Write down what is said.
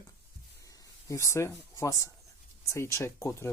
І все, у вас цей чек, котрий.